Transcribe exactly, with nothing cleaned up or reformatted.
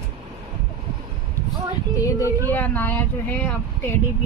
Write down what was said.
तो ये देखिए, अनाया जो है अब टेडी।